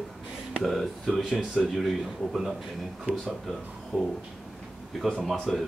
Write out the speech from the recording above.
The solution is surgery, open up and then close up the hole because the muscle is.